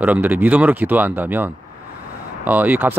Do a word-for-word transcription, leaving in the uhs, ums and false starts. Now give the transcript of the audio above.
여러분들이 믿음으로 기도한다면 어, 이 갑상